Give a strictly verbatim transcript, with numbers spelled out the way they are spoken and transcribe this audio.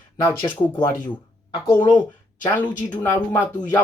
နောက် Josko Gvardiol အကုန်လုံးဂျန်လူဂျီဒူနာရူမာသူရောက်။